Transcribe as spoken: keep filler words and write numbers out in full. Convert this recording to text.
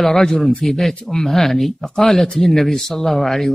رجل في بيت أم هاني، فقالت للنبي صلى الله عليه.